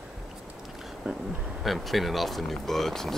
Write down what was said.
I'm cleaning off the new buds and